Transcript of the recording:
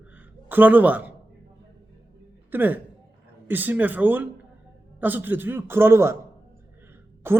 Kuralı var. Değil mi? İsim mef'ul nasıl türetiliyor? Kuralı var.